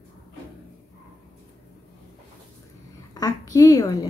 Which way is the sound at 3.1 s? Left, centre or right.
Centre.